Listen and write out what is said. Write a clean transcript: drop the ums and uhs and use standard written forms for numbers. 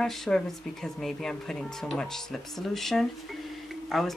Not sure if it's because maybe I'm putting too much slip solution. I was